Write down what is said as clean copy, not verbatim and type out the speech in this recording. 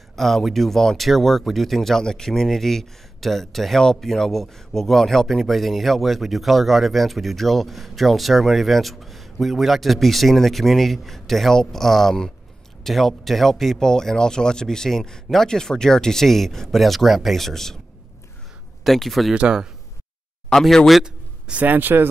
We do volunteer work. We do things out in the community to help. You know, we'll go out and help anybody they need help with. We do color guard events. We do drill and ceremony events. We like to be seen in the community to help people, and also us to be seen not just for JROTC but as Grant Pacers. Thank you for your time. I'm here with Sanchez.